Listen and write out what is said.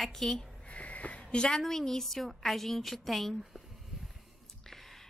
Aqui, já no início, a gente tem